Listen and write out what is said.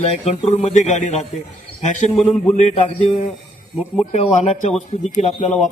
आहे, कंट्रोलमध्ये गाडी राहते. फॅशन म्हणून बुलेट, अगदी मोठमोठ्या वाहनाच्या वस्तू देखील आपल्याला.